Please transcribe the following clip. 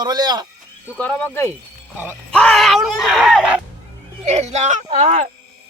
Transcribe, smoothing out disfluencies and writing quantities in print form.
કરો લે. શું કરો બગઈ? હા, આવડું. હા.